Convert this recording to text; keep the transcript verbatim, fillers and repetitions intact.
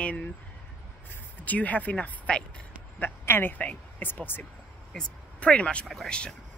Do you have enough faith that anything is possible? Is pretty much my question.